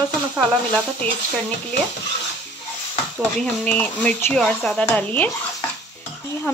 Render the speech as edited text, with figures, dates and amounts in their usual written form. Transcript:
थोड़ा सा मसाला मिला था टेस्ट करने के लिए, तो अभी हमने मिर्ची और ज़्यादा डाली है।